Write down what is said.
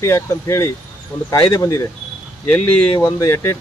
Act ಅಂತ ಹೇಳಿ ಒಂದು ಕಾಯ್ದೆ ಬಂದಿದೆ. ಎಲ್ಲಿ ಒಂದು ಎಟ್ ಎ.